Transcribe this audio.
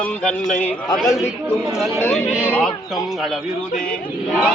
தன்னை அகழ்விக்கும் நல்லறிவே. ஆக்கம் அளவிருதே.